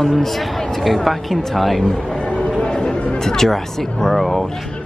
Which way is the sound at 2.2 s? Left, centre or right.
Left.